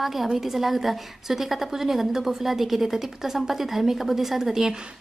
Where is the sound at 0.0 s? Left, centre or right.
Centre.